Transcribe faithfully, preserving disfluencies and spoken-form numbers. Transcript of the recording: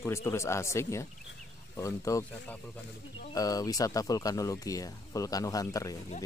Turis-turis asing ya untuk uh, wisata vulkanologi ya, volcano hunter ya. Jadi.